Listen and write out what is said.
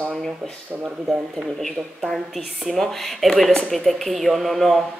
Questo ammorbidente mi è piaciuto tantissimo e voi lo sapete che io non ho